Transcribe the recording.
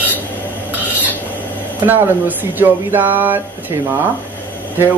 ခဏလိုမျိုးဆီကြော်ပြီးသားအချိန်မှာဒဲ။